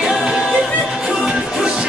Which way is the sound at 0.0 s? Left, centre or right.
Centre.